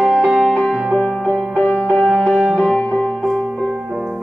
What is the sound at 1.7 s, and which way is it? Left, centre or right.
Music, left.